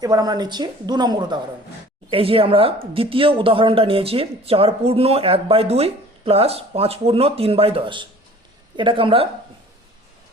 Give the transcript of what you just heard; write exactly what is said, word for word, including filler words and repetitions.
এবার আমরা নিচ্ছি দু নম্বর উদাহরণ। এই যে আমরা দ্বিতীয় উদাহরণটা নিয়েছি, চার পূর্ণ এক বাই দুই প্লাস পাঁচ পূর্ণ তিন বাই দশ। এটাকে আমরা